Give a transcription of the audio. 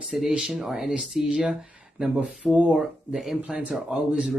Sedation or anesthesia. Number four, the implants are always